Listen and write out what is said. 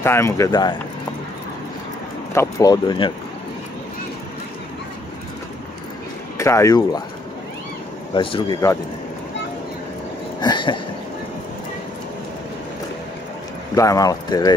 Taj mu ga daje. Toplo ovde u Njujorku. Kraj jula 22. godine. Gledam malo TV.